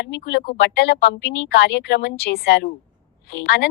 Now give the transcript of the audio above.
కార్మికులకు బట్టల పంపిణీ కార్యక్రమం చేశారు.